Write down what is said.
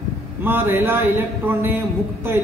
માં રહેલા ઇલેક્ટ્રોનને મુક્ત.